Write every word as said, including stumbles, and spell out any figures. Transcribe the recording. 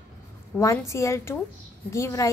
one C L two give rise.